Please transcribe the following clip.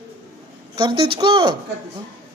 कर दे इसको। कर दे।